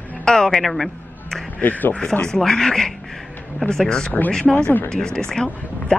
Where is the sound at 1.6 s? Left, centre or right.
Left.